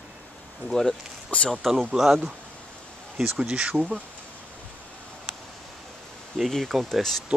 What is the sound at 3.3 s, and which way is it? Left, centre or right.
Speech, centre.